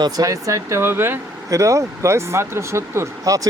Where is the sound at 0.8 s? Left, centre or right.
Right.